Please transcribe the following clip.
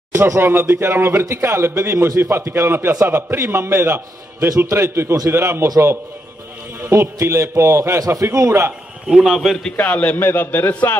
Sono a dichiarare una verticale, vediamo infatti che era una piazzata prima meda de su tretto e consideriamo utile per questa figura, una verticale meda aderezzata.